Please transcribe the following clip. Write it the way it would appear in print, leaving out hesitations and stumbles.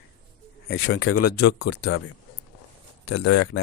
এই সংখ্যাগুলো যোগ করতে হবে। তাহলে দেখো 1 9।